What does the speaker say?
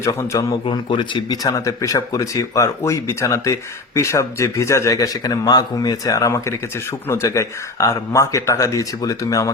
যখন জন্মগ্রহণ করেছি বিছানাতে পেশাব করেছি, আর ওই বিছানাতে পেশাব যে ভেজা জায়গা সেখানে মা ঘুমিয়েছে, আর আমাকে রেখেছে শুকনো জায়গায়, আর মাকে টাকা দিয়েছি বলে তুমি আমাকে।